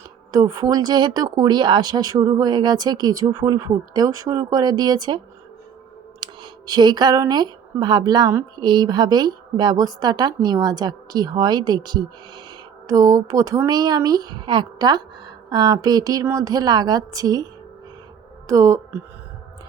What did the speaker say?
তো ফুল যেহেতু কুড়ি আসা শুরু হয়ে গেছে, কিছু ফুল ফুটতেও শুরু করে দিয়েছে, সেই কারণে ভাবলাম এইভাবেই ব্যবস্থাটা নেওয়া যাক, কি হয় দেখি। তো প্রথমেই আমি একটা পেটির মধ্যে লাগাচ্ছি। তো।